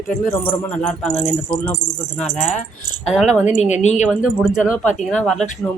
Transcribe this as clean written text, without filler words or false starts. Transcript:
பேருமே ரொம்ப ரொம்ப நல்லா இருப்பாங்கங்க இந்த பொருள்லாம் கொடுக்கறதுனால. அதனால் வந்து நீங்கள் வந்து முடிஞ்ச அளவு பார்த்தீங்கன்னா வரலட்சுமி நோன்பு.